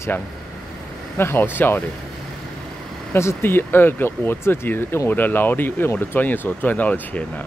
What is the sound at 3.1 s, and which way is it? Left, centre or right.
Speech, left.